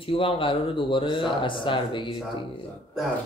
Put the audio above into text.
یوتیوب هم قراره دوباره از سر بگیرید دیگه.